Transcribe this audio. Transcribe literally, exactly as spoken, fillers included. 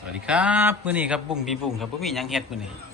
สวัสดีครับมื้อนี้ครับบุ้งมีบุ้งครับบ่มีหยังเฮ็ดมื้อนี้